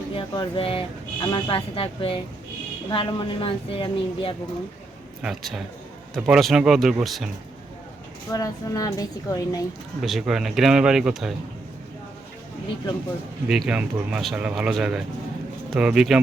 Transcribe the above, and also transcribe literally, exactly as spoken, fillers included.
বিয়ে করবে, আমার পাশে থাকবে, ভালো মনের মানুষের আমি বিয়া বমু। আচ্ছা, তো পড়াশোনা কত দূর করছেন? পড়াশোনা বেশি করি নাই। বেশি করে না। গ্রামের বাড়ি কোথায়? বিক্রমপুর। বিক্রমপুর, মাশাআল্লাহ, ভালো জায়গায়। তো বিক্রম।